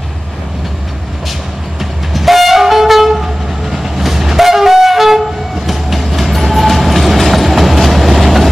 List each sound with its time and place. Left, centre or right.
2.1 s train: centre